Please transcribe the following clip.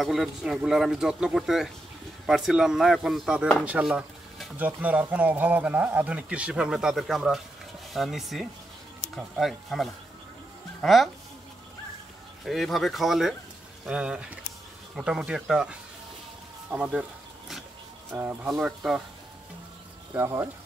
ছাগলেরগুলার আমি যত্ন করতে পারছিলাম না, এখন তাদের ইনশাল্লাহ যত্নের আর কোনো অভাব হবে না। আধুনিক কৃষি ফার্মে তাদেরকে আমরা নিছি। এই হামেলা, হ্যাঁ, এইভাবে খাওয়ালে মোটামুটি একটা আমাদের ভালো একটা ইয়া হয়।